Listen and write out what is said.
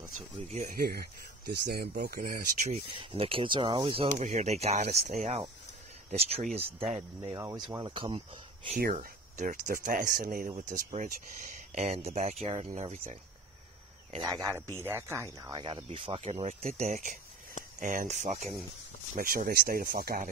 That's what we get here. This damn broken ass tree. And the kids are always over here. They gotta stay out. This tree is dead, and they always want to come here. They're fascinated with this bridge and the backyard and everything. And I gotta be that guy now. I gotta be fucking Rick the Dick and fucking make sure they stay the fuck out of